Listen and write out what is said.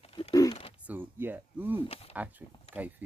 So yeah, ooh, actually, Kaifi.